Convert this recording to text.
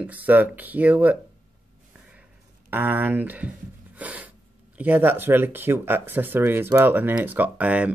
So cute. And yeah, that's really cute accessory as well. And then it's got